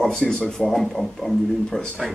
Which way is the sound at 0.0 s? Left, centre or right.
Centre.